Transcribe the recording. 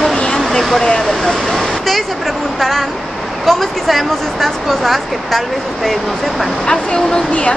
Sabían de Corea del Norte. Ustedes se preguntarán cómo es que sabemos estas cosas que tal vez ustedes no sepan. Hace unos días